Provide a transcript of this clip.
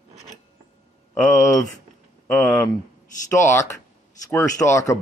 of stock, square stock.